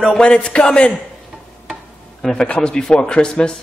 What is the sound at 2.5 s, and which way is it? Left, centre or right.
Speech, centre.